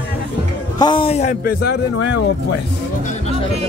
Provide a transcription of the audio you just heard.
Ay, a empezar de nuevo, pues.